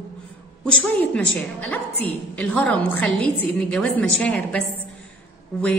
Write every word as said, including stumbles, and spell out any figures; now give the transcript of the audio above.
وشوية مشاعر. قلبتي الهرم وخليتي ان الجواز مشاعر بس. و...